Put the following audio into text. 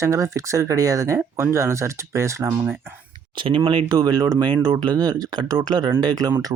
Fixed கிடையாதுங்க, கொஞ்சம் அனுசரித்து பேசலாமுங்க. சென்னிமலை டு வெள்ளோடு மெயின் ரோட்லேருந்து கட் ரோட்டில் 2 கிலோமீட்டர்.